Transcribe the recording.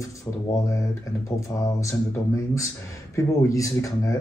For the wallet and the profiles and the domains, people will easily connect.